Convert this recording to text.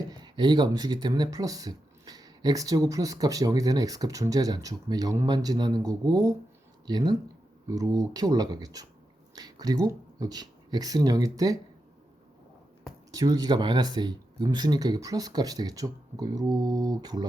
A가 음수이기 때문에 플러스 x제곱 플러스 값이 0이 되는 x값 존재하지 않죠. 그러면 0만 지나는 거고 얘는 이렇게 올라가겠죠. 그리고 여기 x는 0일 때 기울기가 마이너스 a, 음수니까 이게 플러스 값이 되겠죠. 그러니까 이렇게 올라.